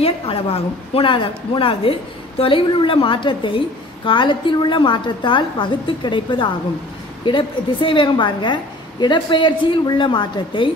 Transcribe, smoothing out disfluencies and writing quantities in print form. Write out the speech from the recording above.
அளவாகும். மூணாவது, தொலைவில் உள்ள மாற்றத்தை காலத்தில் உள்ள மாற்றத்தால் வகுத்து கிடைப்பது ஆகும். திசைவேகம் பாருங்க. இடப்பெயர்ச்சியில் உள்ள மாற்றத்தை